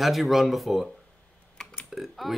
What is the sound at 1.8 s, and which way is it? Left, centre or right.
Burping, centre.